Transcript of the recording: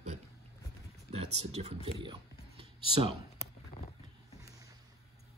But that's a different video. So,